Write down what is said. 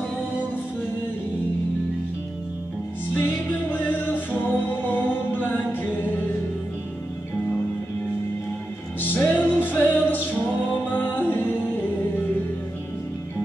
Face, sleeping with a full blanket, sending feathers for my head.